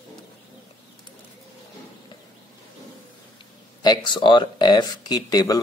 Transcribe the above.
X और F की table.